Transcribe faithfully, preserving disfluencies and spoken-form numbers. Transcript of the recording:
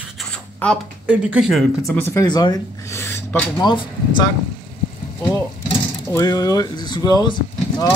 Ab in die Küche. Pizza müsste fertig sein. Backofen auf. Zack. Oh, ui, ui, ui. Sieht gut aus. Na.